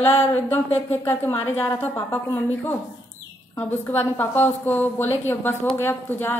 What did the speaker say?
Colour एकदम फेंक फेंक करके मारे जा रहा था पापा को, मम्मी को। अब उसके बाद में पापा उसको बोले कि अब बस हो गया, अब तू जा।